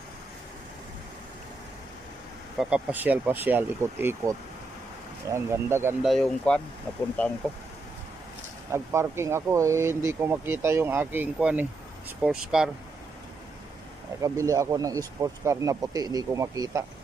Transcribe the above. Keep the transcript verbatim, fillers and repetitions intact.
Kakapasyal-pasyal, ikot-ikot. Ayan, ganda-ganda yung kwan, napuntahan ko. Nagparking ako eh, hindi ko makita yung aking kwan eh, sports car. Nakabili ako ng sports car na puti, hindi ko makita.